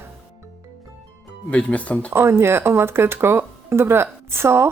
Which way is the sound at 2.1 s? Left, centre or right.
Right.